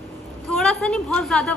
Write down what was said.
थोड़ा सा नहीं, बहुत ज़्यादा।